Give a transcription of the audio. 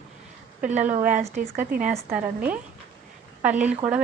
పిల్లలు యాజ్ టీజ్గా తినేస్తారండి. పల్లీలు కూడా.